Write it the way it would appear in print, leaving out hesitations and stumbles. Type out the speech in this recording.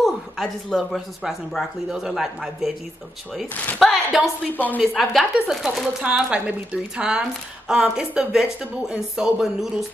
Ooh, I just love Brussels sprouts and broccoli. Those are like my veggies of choice. But don't sleep on this. I've got this a couple of times, like maybe 3 times. It's the vegetable and soba noodles.